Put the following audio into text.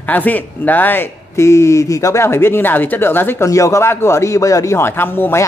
Hàng xịn đấy thì các bác phải biết như nào thì chất lượng giá xích. Còn nhiều các bác cứ ở đi bây giờ đi hỏi thăm mua máy.